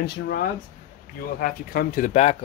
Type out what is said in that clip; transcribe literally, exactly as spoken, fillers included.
Tension rods, you will have to come to the back.